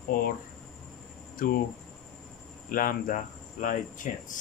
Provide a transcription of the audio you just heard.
Or two lambda light chains.